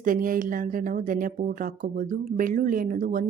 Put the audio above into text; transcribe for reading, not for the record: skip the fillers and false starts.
ಧನಿಯಾ ಇಲ್ಲ ಅಂದರೆ ನಾವು ಧನಿಯಾ ಪೌಡ್ರ್ ಹಾಕ್ಕೋಬೋದು. ಬೆಳ್ಳುಳ್ಳಿ ಅನ್ನೋದು 1.